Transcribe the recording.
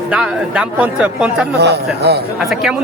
দাম 55 চাচ্ছেন। আচ্ছা, কেমন?